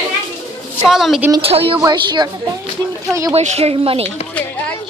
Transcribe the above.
Follow me. Let me tell you where's your money.